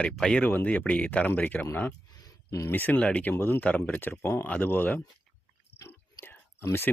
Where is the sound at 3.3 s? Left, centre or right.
Left.